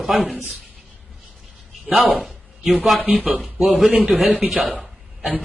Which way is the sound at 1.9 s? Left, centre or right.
Right.